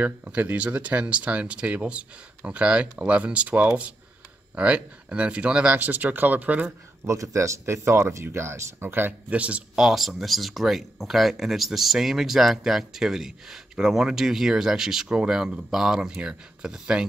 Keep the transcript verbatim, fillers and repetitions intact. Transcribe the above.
Okay, these are the tens times tables, okay, elevens, twelves, all right? And then if you don't have access to a color printer, look at this. They thought of you guys, okay? This is awesome. This is great, okay? And it's the same exact activity. What I want to do here is actually scroll down to the bottom here for the thank